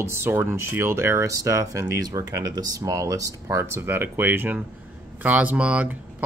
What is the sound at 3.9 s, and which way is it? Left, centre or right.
Speech, right.